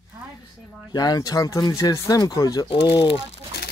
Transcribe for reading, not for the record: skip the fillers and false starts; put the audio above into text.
Her bir şey var. Yani çantanın içerisine mi koyacağız? Oo.